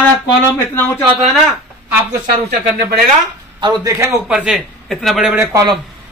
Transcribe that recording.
Column इतना ऊंचा होता है ना, आपको सर ऊंचा करने पड़ेगा और वो देखेंगे ऊपर से इतना बड़े बड़े कॉलम।